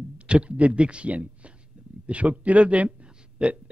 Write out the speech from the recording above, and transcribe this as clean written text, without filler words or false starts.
শক্তি দেখছি আমি। শক্তিটাতে।